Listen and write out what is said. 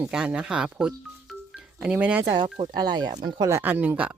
อนกันนะคะ พุทธ อันนี้ไม่แน่ใจว่าพุทธอะไรอ่ะ มันคนละอันหนึ่งกับ